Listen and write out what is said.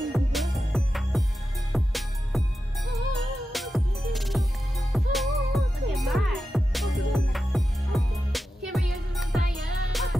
Look at mine. Camera, yours is on fire.